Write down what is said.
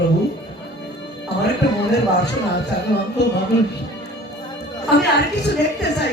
প্রভু, আমার একটা মনের বাসনা আছে, আমি অন্ধ মানুষ, আমি আর কিছু দেখতে চাই।